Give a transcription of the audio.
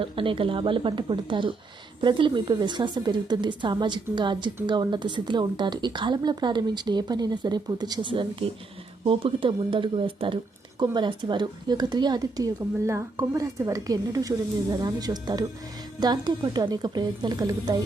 అనేక లాభాలు పంట పొందుతారు. ప్రజలు మీపై విశ్వాసం పెరుగుతుంది. సామాజికంగా, ఆర్థికంగా ఉన్నత స్థితిలో ఉంటారు. ఈ కాలంలో ప్రారంభించిన ఏ పనైనా సరే పూర్తి చేసేదానికి ఓపికతో ముందడుగు వేస్తారు. కుంభరాశి వారు ఈ యొక్క త్రి ఆదిత్య యోగం వల్ల కుంభరాశి వారికి ఎన్నడూ చూడని ధనాన్ని చూస్తారు. దాంతోపాటు అనేక ప్రయోజనాలు కలుగుతాయి.